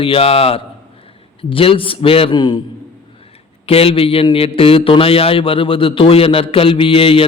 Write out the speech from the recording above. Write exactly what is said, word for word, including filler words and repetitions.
யார்? Chills Verne. கேள்வி எண் எட்டு. துணையாய் வருவது தூய நற்கல்வியே.